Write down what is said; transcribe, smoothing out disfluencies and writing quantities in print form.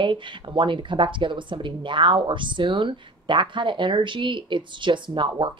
and wanting to come back together with somebody now or soon, that kind of energy, it's just not working.